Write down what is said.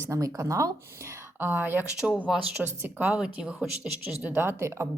На мій канал. Якщо у вас щось цікавить і ви хочете щось додати або